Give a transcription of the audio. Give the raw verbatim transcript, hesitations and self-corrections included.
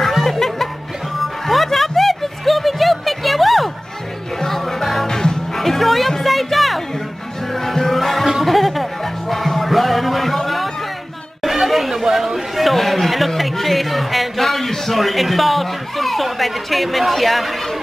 What happened? Did Scooby-Doo pick you up? He throw you upside down? Right, everybody. Your turn, man. In the world. So it looks like Jason's ended up involved in some sort of entertainment here.